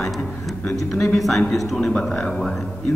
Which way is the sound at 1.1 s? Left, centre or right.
Centre.